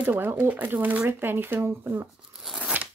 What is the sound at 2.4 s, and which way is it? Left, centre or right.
Crunch, centre.